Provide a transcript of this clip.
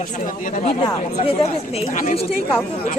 না, ভেদাভেদ নেই, এই জিনিসটাই কাউকে বোঝা।